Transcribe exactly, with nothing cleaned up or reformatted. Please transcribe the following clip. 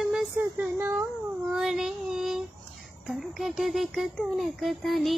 සුදු නෝනේ. තරු කැට දෙක තුනක තනි.